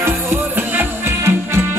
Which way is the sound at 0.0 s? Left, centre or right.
Right.